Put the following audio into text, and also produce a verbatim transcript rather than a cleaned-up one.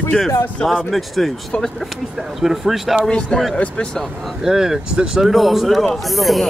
Gift, live mixtapes. Let's spit a freestyle. Spit a freestyle real quick. Let's spit something. Yeah, set it off, set it off, set it off.